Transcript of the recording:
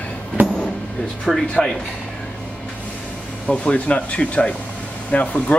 Is pretty tight. Hopefully it's not too tight. Now for